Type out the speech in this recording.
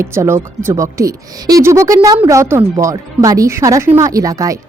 চালক যুবকটি। এই যুবকের নাম রতন বর, বাড়ি সারাসীমা এলাকায়।